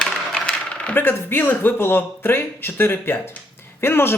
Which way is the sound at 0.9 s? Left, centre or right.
Left.